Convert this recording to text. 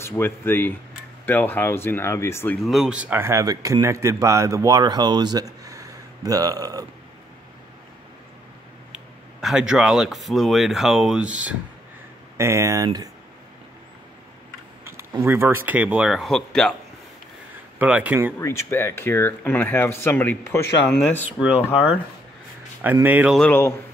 With the bell housing obviously loose, I have it connected by the water hose, the hydraulic fluid hose, and reverse cable are hooked up. But I can reach back here. I'm gonna have somebody push on this real hard. I made a little